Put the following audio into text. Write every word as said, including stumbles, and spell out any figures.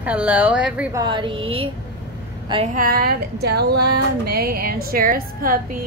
Hello, everybody. I have Della, May, and Sheriff's puppy.